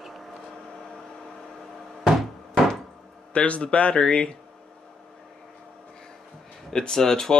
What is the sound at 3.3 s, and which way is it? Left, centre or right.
Speech, left.